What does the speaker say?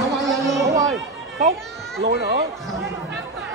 Phúc ơi, Phúc lùi nữa.